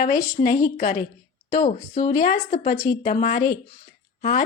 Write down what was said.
પ્રવેશ નહીં કરે. તો સૂર્યાસ્ત પછી તમારે હાથ